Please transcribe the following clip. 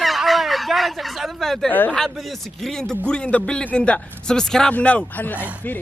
Challenge ka socda, fahanteen? Waxaa badiya Sikri inta guri inta building inta subscribe now.